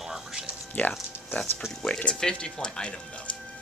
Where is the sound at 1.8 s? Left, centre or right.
Centre.